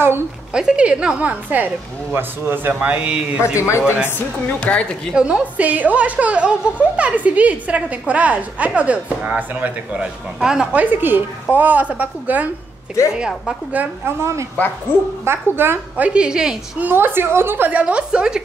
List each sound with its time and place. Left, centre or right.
0.5 s a woman's voice: centre; by 2.7 s right
2.8 s a woman's voice: centre
3.5 s speech: left
3.8 s a woman's voice: right
4.6 s a woman's voice: centre
5.1 s a woman's voice: centre
9.9 s a woman's voice: centre
10.7 s a woman's voice: right
13.0 s speech: left
14.0 s a woman's voice: right
16.0 s a woman's voice: centre
16.8 s a woman's voice: right; by 18.4 s centre